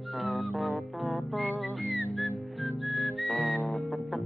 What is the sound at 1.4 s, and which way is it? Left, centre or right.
Music, left.